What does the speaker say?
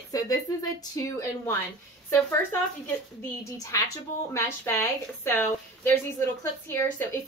So this is a 2-in-1. So first off, you get the detachable mesh bag. So there's these little clips here. So if